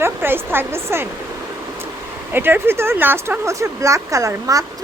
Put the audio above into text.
Price থাকবে same. এটার ভিতরে লাস্ট ওয়ান হচ্ছে ব্ল্যাক কালার, মাত্র।